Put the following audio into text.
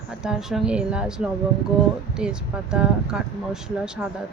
আর তার সঙ্গে এলাচ, লবঙ্গ, তেজপাতা, কাঠমশলা, সাদা।